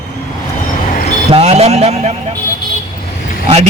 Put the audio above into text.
പാലം.